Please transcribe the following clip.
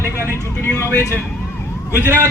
પાલિકાની ચૂંટણીઓ આવે છે. ગુજરાત.